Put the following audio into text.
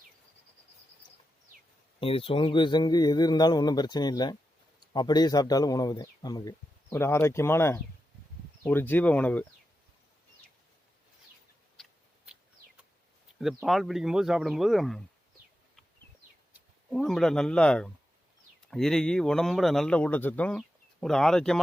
இது சொங்கு செங்கு எது இருந்தாலும் ஒன்றும் பிரச்சனை இல்லை. அப்படியே சாப்பிட்டாலும் உணவு தான் நமக்கு ஒரு ஆரோக்கியமான ஒரு ஜீவ உணவு. இது பால் பிடிக்கும்போது சாப்பிடும்போது உடம்புல நல்லா இறுகி உடம்புல நல்ல ஊட்டச்சத்தும் ஒரு ஆரோக்கியமான.